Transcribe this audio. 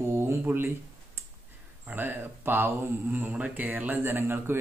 പോവും പുള്ളി. അവിടെ പാവം നമ്മുടെ കേരള ജനങ്ങൾക്ക്.